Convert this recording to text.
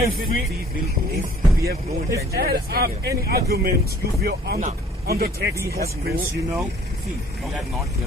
If we will go. We have no intention of If I have any argument, you will undertake the consequence, you know. See, we are not here.